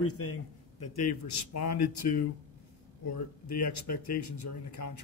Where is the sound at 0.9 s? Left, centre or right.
Left.